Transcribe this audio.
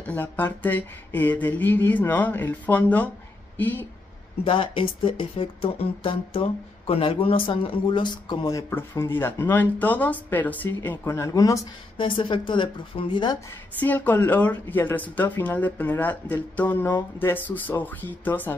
La parte del iris, ¿no? El fondo, y da este efecto un tanto con algunos ángulos como de profundidad. No en todos, pero sí con algunos da ese efecto de profundidad. Sí, el color y el resultado final dependerá del tono de sus ojitos.